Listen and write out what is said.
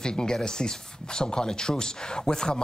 He can get some kind of truce with Hamas.